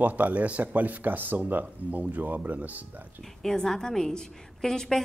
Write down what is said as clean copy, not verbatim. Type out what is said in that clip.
Fortalece a qualificação da mão de obra na cidade. Exatamente. Porque a gente